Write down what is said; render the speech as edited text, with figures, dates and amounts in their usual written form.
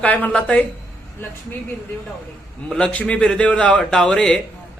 काय म्हणला ताई? लक्ष्मी बिरदेव डावरे. लक्ष्मी बिरदेव डावरे.